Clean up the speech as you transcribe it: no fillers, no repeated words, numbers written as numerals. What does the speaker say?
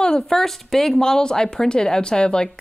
One of the first big models I printed outside of like